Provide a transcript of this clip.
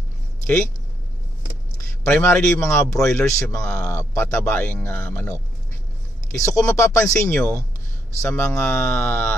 Okay? Primarily yung mga broilers, yung mga patabaing manok. Okay, so kung mapapansin nyo sa mga